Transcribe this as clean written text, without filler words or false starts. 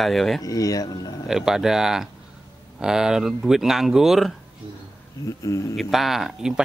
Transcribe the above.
Ya. Iya benar. Daripada duit nganggur, kita invest.